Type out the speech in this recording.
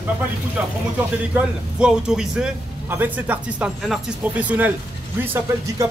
Papa Liputa, promoteur de l'école, voix autorisée, avec cet artiste, un artiste professionnel. Lui, il s'appelle Dika.